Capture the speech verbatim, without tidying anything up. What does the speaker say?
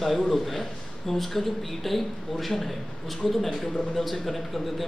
Diode होता है तो उसका जो P type portion है उसको तो नेगेटिव टर्मिनल से कनेक्ट कर देते हैं।